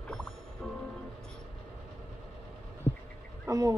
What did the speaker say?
あ、もう。